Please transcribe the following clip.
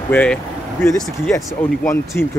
Where realistically, yes, only one team can